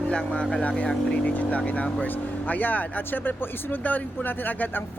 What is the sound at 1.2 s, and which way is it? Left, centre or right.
Speech, left.